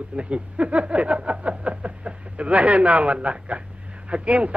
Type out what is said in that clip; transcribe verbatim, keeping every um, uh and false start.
नहीं। रहे नाम अल्लाह का। हकीम।